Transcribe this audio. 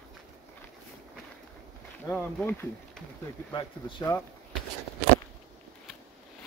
Now I'm going to take it back to the shop.